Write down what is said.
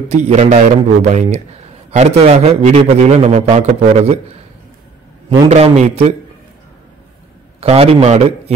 22,000 ரூபாய்ங்க. அடுத்ததாக வீடியோ பதிவில் நம்ம பார்க்க போகிறது மூன்றாம் ஈத்து காரி மாடு.